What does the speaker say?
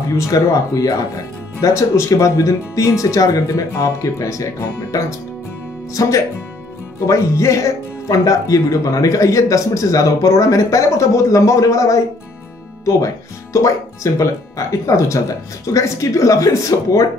Use कर रहे हो, आपको ये आता है, that's it. उसके बाद विद इन 3 से 4 घंटे में आपके पैसे अकाउंट में ट्रांसफर, समझे? तो भाई ये है फंडा ये वीडियो बनाने का। ये 10 मिनट से ज्यादा ऊपर हो रहा है, मैंने पहले बोला था बहुत लंबा होने वाला भाई, तो भाई सिंपल है, इतना तो चलता है। So guys keep your love and support.